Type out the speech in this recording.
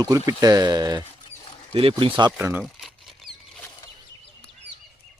குறிப்பிட்ட இதிலே பிடிங்கி சாப்பிட்றணும்.